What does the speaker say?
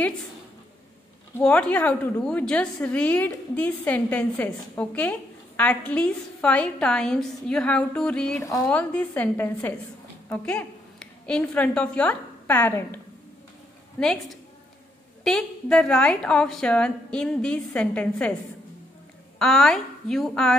Kids, what you have to do, just read these sentences, okay? At least 5 times you have to read all these sentences, okay, in front of your parent. Next, take the right option in these sentences. I, you are.